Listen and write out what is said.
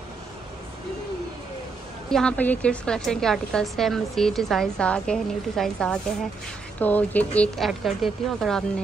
यहाँ पर ये किड्स कलेक्शन के आर्टिकल्स हैं, मज़ीद डिज़ाइन आ गए हैं, न्यू डिज़ाइन आ गए हैं, तो ये एक ऐड कर देती हूँ। अगर आपने।